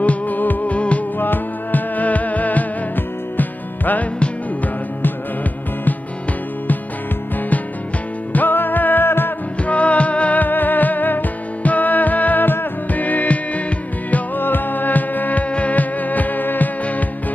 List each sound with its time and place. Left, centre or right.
0.0 s music: left
1.1 s music: left
8.3 s music: left
9.6 s music: left